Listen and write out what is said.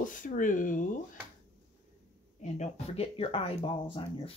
Through, and don't forget your eyeballs on your